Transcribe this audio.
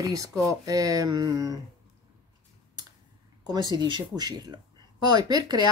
Preferisco, come si dice, cucirlo. Poi per creare